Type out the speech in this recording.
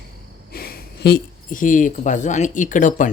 ही ही एक बाजू आणि इकडं पण.